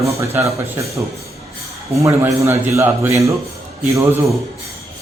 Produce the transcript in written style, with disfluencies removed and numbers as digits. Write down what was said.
ధర్మ ప్రచార పరిషత్తు ఉమ్మడి మహబూబ్నగర్ జిల్లా ఆధ్వర్యంలో ఈరోజు.